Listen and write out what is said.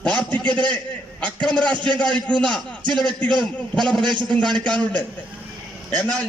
പാർട്ടിക്കെതിരെ അക്രമ രാഷ്ട്രീയം കാണിക്കുന്ന ചില വ്യക്തികളും പല പ്രദേശത്തും കാണിക്കാറുണ്ട്. എന്നാൽ.